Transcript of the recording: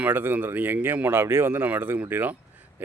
நம்ம இடத்துக்கு வந்துடும். நீங்கள் எங்கேயும் போனால் அப்படியே வந்து நம்ம இடத்துக்கு முட்டிடும்.